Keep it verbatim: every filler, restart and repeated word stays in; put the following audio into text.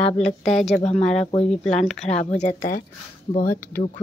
लगता है जब हमारा कोई भी प्लांट ख़राब हो जाता है, बहुत दुख।